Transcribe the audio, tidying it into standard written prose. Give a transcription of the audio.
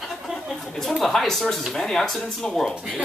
It's one of the highest sources of antioxidants in the world.